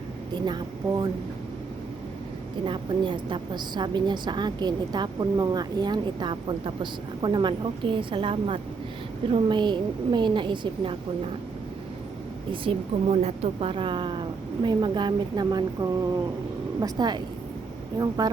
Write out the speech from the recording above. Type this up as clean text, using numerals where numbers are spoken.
Tinapon. Tinapon niya. Tapos sabi niya sa akin, "Itapon mo nga yan, itapon." Tapos ako naman, "Okay, salamat." Pero may naisip na ako na isip ko muna to para may magamit naman kung basta yung para.